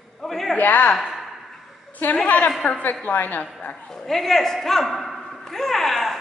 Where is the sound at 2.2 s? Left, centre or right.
Left.